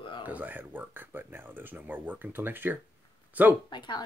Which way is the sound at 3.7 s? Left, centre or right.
Left.